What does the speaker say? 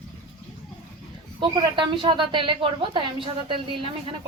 পকোড়াটা আমি সাদা তেলে করব, তাই আমি সাদা তেল দিলাম। এখানে।